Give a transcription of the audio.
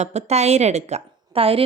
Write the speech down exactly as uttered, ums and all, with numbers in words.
Cup തൈരെടുക്കാം. തൈര്.